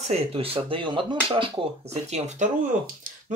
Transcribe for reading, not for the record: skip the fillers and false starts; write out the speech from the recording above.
То есть отдаем одну шашку, затем вторую. Ну